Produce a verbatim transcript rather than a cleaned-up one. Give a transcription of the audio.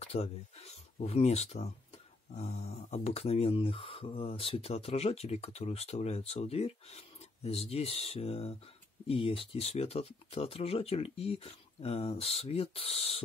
Октавии. Вместо обыкновенных светоотражателей, которые вставляются в дверь, здесь и есть и светоотражатель, и свет с